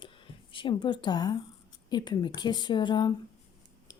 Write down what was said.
Şimdi burada ipimi kesiyorum.